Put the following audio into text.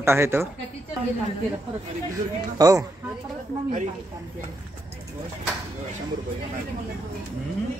आहेत. हो.